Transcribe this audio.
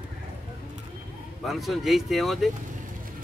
మనసును జయిస్తే ఏమవుద్ది?